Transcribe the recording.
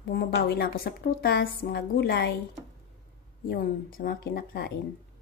Bumabawi lang ako sa prutas, mga gulay, yun, sa mga kinakain.